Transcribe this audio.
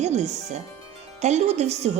Та люди всього.